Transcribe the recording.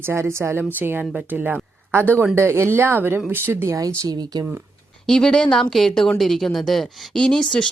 വിചാരിച്ചാലും ചെയ്യാൻ പറ്റില്ല. അതുകൊണ്ട് എല്ലാവരും വിശുദ്ധിയായി ജീവിക്കും. ഇവിടെ നാം കേട്ടുകൊണ്ടിരിക്കുന്നത് ഇനി.